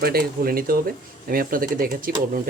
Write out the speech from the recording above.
এটাকে খুলে নিতে হবে। আমি আপনাদেরকে দেখাচ্ছি প্রবলেমটা।